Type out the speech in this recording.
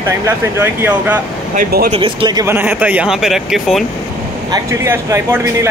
Time lapse enjoy किया होगा भाई, बहुत रिस्क लेके बनाया था यहाँ पे रख के फ़ोन। एक्चुअली आज ट्राइपॉड भी नहीं।